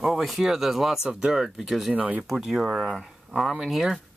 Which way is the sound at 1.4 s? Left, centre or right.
Centre.